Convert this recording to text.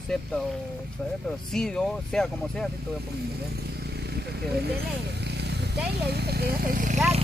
Acepta o sabe, pero sí, yo, sea como sea, sí te voy por mi mujer. Usted le dice que yo soy su gato.